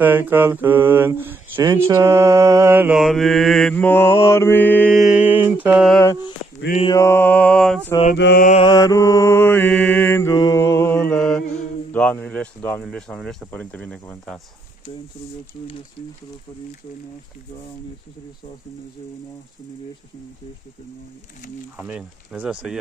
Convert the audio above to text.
Călcând și celor din morminte viață dăruindu-le. Doamne miluiește, Doamne miluiește, Doamne miluiește, Părinte binecuvântați. Pentru rugăciunile Sfinților Părinților noștri, Doamne Iisus Hristos, Dumnezeul nostru, miluiește și mântuiește pe noi. Amin. Amin. Dumnezeu să